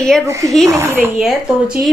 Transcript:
ये रुक ही नहीं रही है। तो जी।